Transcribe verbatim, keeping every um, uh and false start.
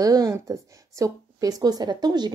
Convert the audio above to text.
Plantas, seu pescoço era tão gigante.